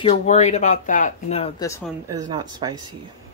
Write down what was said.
If you're worried about that, no, this one is not spicy.